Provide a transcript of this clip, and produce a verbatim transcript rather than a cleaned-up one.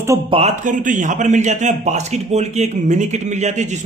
तो बात करूं तो यहाँ पर मिल जाते हैं बास्केटबॉल की एक मिनी किट मिल जाती है, जिसमें।